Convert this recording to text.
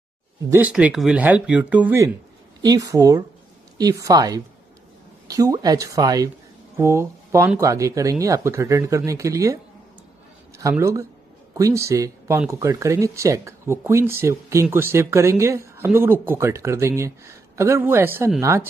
This trick will help you to win. E4, E5, QH5, वो pawn को आगे करेंगे आपको थ्रेटन करने के लिए। हम लोग क्वीन से पॉन को कट करेंगे, चेक। वो क्वीन से किंग को सेव करेंगे, हम लोग रुक को कट कर देंगे। अगर वो ऐसा ना।